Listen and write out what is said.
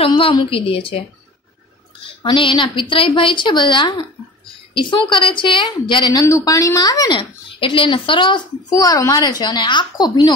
રમવા મૂકી દે છે. અને એના પિતરાઈ ભાઈ છે બધા, એ શું કરે છે? જ્યારે નંદુ પાણીમાં આવે ને એટલે એને સરસ ફુવારો મારે છે અને આખો ભીનો.